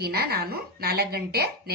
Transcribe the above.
ನಾನು 4 ಗಂಟೆ.